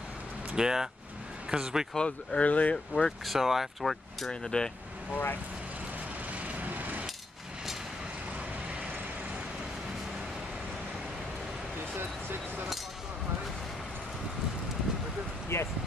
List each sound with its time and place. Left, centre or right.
0.6 s speech: centre
2.0 s speech: left
3.3 s speech: centre
4.3 s speech: centre
5.1 s speech: left
6.4 s vehicle: right
15.5 s a sound: left